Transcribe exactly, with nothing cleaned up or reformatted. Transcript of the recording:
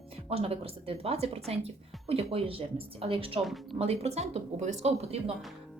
Можна використати двадцять відсотків будь-якої жирності, але якщо малий процент, то обов'язково потрібно.